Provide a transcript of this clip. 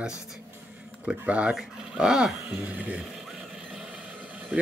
Click back. Ah, I'm losing the game.